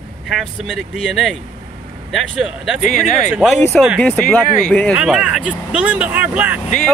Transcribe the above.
Have Semitic DNA. That's pretty much a Why are you so against the black people being Israelites? I'm not. The Lemba are black.